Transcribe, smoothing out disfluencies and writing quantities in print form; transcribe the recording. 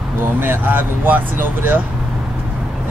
Well, man, Ivan Watson over there.